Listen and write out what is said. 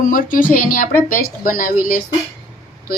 મરચું છે એની આપણે પેસ્ટ બનાવી લેશું. તો.